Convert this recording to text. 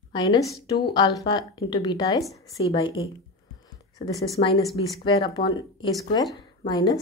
minus 2 alpha into beta is c by a. So this is minus b square upon a square minus.